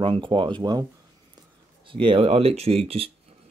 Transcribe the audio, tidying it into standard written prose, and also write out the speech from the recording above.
Run quite as well. So yeah, I literally just